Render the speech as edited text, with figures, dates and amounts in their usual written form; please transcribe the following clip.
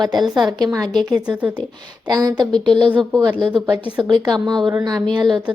त्याला सारखे मागे खेचत होते. त्यानंतर बिटूला झोपू घातलं. दुपारची सगळी कामं आवरून आम्ही आलो होतो.